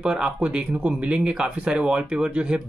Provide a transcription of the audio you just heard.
आपको देखने को मिलेंगे। काफी सारे वॉलपेपर जो है।